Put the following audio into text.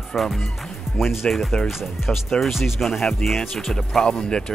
From Wednesday to Thursday, because Thursday's going to have the answer to the problem that they're